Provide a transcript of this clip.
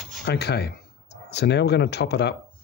Okay, so now we're going to top it up.